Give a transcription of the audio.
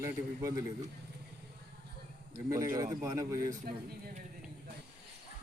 ఎలాంటి ఇబ్బంది లేదు. ఎమ్మెల్యే గారు అయితే బాగానే చేస్తున్నాడు.